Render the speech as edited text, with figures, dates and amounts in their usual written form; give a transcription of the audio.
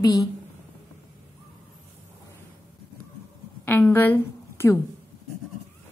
B angle Q.